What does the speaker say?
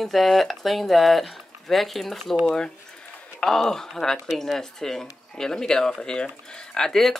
Clean that, vacuum the floor. Oh, I gotta clean this too. Yeah, let me get off of here. I did.